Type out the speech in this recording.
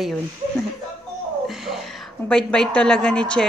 Yun. Ang bait-bait talaga ni Che.